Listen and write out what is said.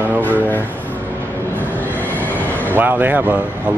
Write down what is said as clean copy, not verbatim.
Over there. Wow, they have a